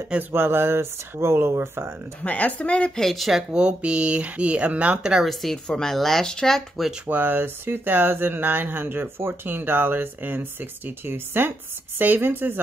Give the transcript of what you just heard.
as well as rollover funds. My estimated paycheck will be the amount that I received for my last check, which was $2,914.62. Savings is